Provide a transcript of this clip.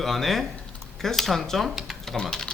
안에 question 점, 잠깐만.